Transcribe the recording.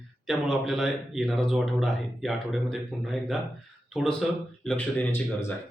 त्यामुळं आपल्याला येणारा जो आठवडा आहे, या आठवड्यामध्ये पुन्हा एकदा थोडंसं लक्ष देण्याची गरज आहे.